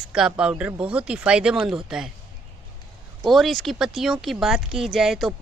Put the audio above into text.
इसका पाउडर बहुत ही फ़ायदेमंद होता है। और इसकी पत्तियों की बात की जाए तो।